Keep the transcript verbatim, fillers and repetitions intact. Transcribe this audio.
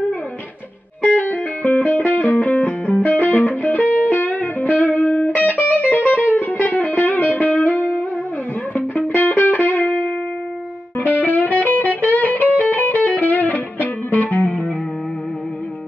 (no speech)